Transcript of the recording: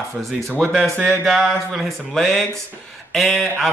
Physique. So with that said, guys, we're gonna hit some legs, and I